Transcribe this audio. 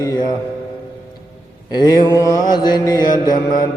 Evaṃ acintiyadhammaṃ